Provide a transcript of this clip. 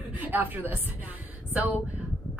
after this. Yeah. So.